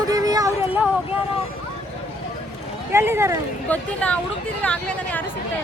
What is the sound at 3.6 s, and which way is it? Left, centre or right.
Speech, centre.